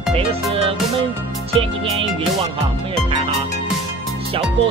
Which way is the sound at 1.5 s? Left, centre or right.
Centre.